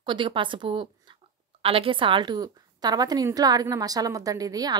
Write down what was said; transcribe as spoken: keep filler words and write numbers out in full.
కొద్దిగా పసుపు, అలాగే సాల్టు, తర్వాత నేను ఇంట్లో ఆడిన మసాలా ముద్దండి ఇది.